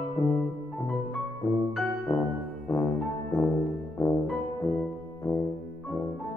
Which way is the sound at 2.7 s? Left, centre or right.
Left.